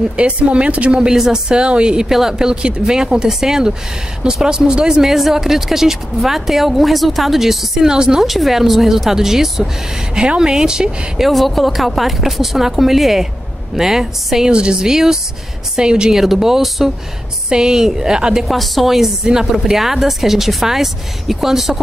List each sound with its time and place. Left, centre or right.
0.1 s speech: right
1.0 s speech: centre
2.0 s speech: centre
8.2 s speech: centre
11.1 s speech: centre
14.5 s speech: right
16.1 s speech: centre
17.5 s speech: centre
18.5 s speech: centre